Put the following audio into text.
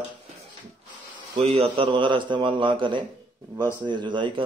कोई अतर वगैरह इस्तेमाल ना करें, बस ये जुदाई का।